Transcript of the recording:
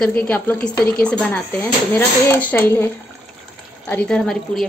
करके कि आप लोग किस तरीके से बनाते हैं। तो मेरा तो ये स्टाइल है। और इधर हमारी पूरी।